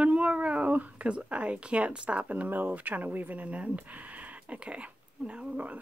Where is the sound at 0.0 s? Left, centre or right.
Centre.